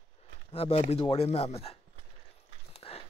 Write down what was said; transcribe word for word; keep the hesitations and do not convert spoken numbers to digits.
Den här börjar bli dålig med, men.